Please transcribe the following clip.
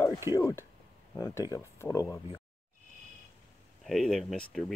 Are cute. I'm gonna take a photo of you. Hey there, Mr.